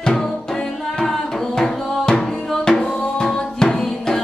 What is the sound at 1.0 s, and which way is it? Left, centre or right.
Music, centre.